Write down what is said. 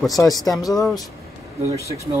What size stems are those? Those are 6 mm.